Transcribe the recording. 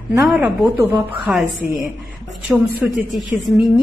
На работу в Абхазии. В чем суть этих изменений?